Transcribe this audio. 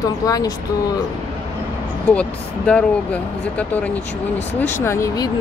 В том плане, что вот дорога, за которой ничего не слышно, не видно.